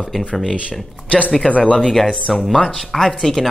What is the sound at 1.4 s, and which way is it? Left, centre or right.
Speech, left.